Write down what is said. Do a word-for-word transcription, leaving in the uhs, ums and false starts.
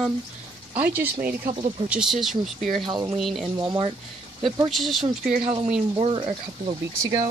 Um, I just made a couple of purchases from Spirit Halloween and Walmart. The purchases from Spirit Halloween were a couple of weeks ago.